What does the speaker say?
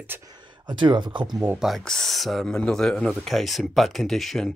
I do have a couple more bags, another case in bad condition.